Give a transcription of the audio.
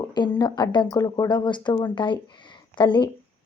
ఎన్నో అడ్డంకులు కూడా వస్తూ ఉంటాయి తల్లి.